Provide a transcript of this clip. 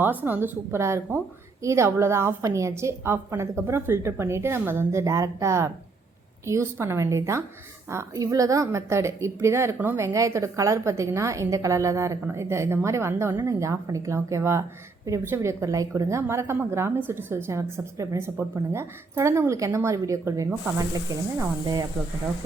வாசனை வந்து சூப்பராக இருக்கும். இது அவ்வளோதான், ஆஃப் பண்ணியாச்சு. ஆஃப் பண்ணதுக்கப்புறம் ஃபில்டர் பண்ணிவிட்டு நம்ம அதை வந்து டேரெக்டாக யூஸ் பண்ண வேண்டியது தான். இவ்வளோ தான் மெத்தடு. இப்படி தான் இருக்கணும். வெங்காயத்தோட கலர் பார்த்திங்கன்னா இந்த கலரில் தான் இருக்கணும். இந்த மாதிரி வந்தோடனே நீங்கள் ஆஃப் பண்ணிக்கலாம். ஓகேவா? வீடியோ பிடிச்ச வீடியோக்கு ஒரு லைக் கொடுங்க. மறக்காமல் கிராமிய சுற்றுச்சூழல் சேனலுக்கு சப்ஸ்கிரைப் பண்ணி சப்போர்ட் பண்ணுங்கள். தொடர்ந்து உங்களுக்கு எந்த மாதிரி வீடியோக்கள் வேணுமோ கமெண்ட்டில் கேளுங்க, நான் வந்து அப்லோட் பண்ணுறேன். ஓகே.